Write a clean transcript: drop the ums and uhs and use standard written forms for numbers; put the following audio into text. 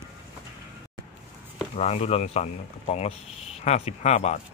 ล้างด้วยลอนสันกระป๋องละ55 บาท